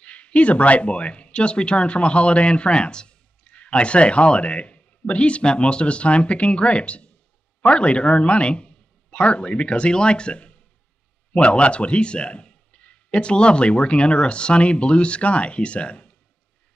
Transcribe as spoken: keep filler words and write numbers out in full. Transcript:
He's a bright boy, just returned from a holiday in France. I say holiday, but he spent most of his time picking grapes, partly to earn money, partly because he likes it. Well, that's what he said. It's lovely working under a sunny blue sky, he said.